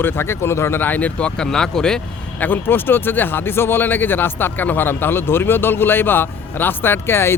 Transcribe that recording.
করে থাকে, কোনো ধরনের আইনের তোয়াক্কা না করে। এখন প্রশ্ন হচ্ছে যে হাদিসও বলে নাকি যে রাস্তা আটকানো হারাম, তাহলে ধর্মীয় দলগুলাই বা রাস্তা আটকে এই